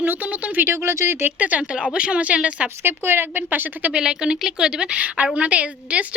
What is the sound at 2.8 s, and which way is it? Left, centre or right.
Speech, right.